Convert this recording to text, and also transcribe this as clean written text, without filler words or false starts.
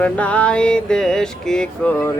নাই দেশ কি করে।